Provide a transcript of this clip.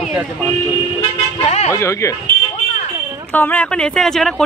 তো আমরা এখন এসে গেছি এখানে।